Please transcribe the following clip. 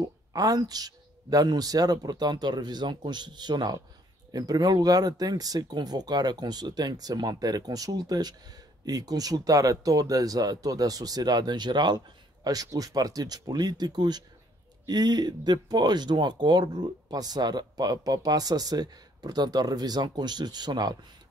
Antes de anunciar, portanto, a revisão constitucional. Em primeiro lugar, tem que se convocar, tem que se manter consultas e consultar a toda a sociedade em geral, os partidos políticos, e depois de um acordo passa-se, portanto, a revisão constitucional.